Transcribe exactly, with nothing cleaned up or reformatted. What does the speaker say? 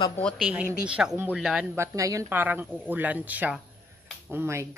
Mabuti hindi siya umulan, but ngayon parang uulan siya. Oh my.